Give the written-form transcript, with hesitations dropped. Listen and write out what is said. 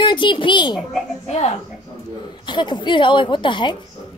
You're in TP. Yeah. I got confused. I was like, what the heck?